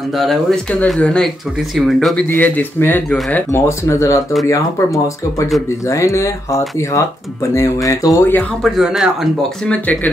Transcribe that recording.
शानदार है। और इसके अंदर जो है ना एक छोटी सी विंडो भी दी है जिसमें जो है माउस नजर आता है और यहाँ पर माउस के ऊपर जो डिजाइन है हाथ ही हाथ बने हुए हैं। तो यहाँ पर जो है ना अनबॉक्सिंग में चेक।